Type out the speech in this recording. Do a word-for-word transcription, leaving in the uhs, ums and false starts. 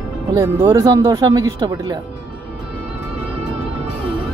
അല്ല, എന്തോ ഒരു സന്തോഷം അമ്മയ്ക്ക് ഇഷ്ടപ്പെട്ടില്ല.